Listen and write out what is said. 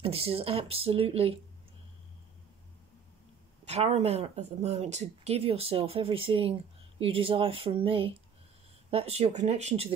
And this is absolutely paramount at the moment, to give yourself everything you desire from me. That's your connection to the